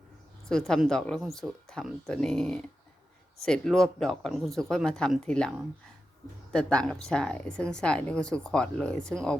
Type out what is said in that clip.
สุทำดอกแล้วคุณสุทำตัวนี้ เสร็จรวบดอกก่อนคุณสุค่อยมาทำทีหลัง แต่ต่างกับชาย ซึ่งชายนี่คุณสุขอดเลย ซึ่งออก